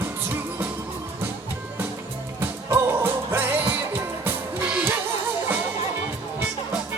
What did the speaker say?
True. Oh, baby.